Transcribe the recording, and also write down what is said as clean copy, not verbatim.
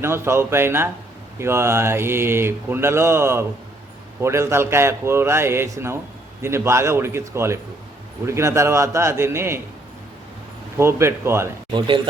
Stove పైన ఇక ఈ కుండలో పొట్టేలు తలకాయ కూర వేసినాం. దీన్ని బాగా ఉడికించుకోవాలి. ఇప్పుడు ఉడికిన తర్వాత దీన్ని పోపు పెట్టుకోవాలి. పొట్టేలు.